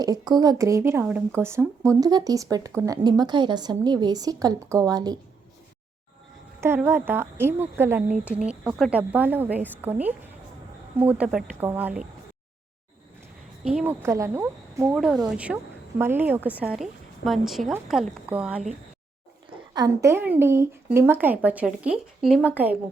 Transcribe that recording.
ఎక్కువగా గ్రేవీ రావడం కోసం ముందుగా తీసి పెట్టుకున్న నిమ్మకాయ రసంని వేసి కలుపుకోవాలి. తర్వాత ఈ ముక్కలన్నిటినీ ఒక డబ్బాలో వేసుకొని మూత పెట్టుకోవాలి. ఈ ముక్కలను మూడో రోజు మళ్ళీ ఒకసారి మంచిగా కలుపుకోవాలి. అంతే అండి, నిమ్మకాయ పచ్చడికి నిమ్మకాయ.